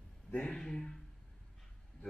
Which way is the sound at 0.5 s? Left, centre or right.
Centre.